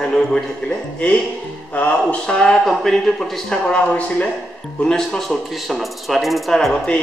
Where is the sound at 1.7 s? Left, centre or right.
Left.